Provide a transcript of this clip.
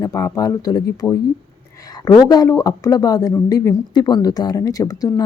పాపాలు తొలగిపోయి రోగాలు, అప్పుల బాధ నుండి విముక్తి పొందుతారని చెబుతున్నారు.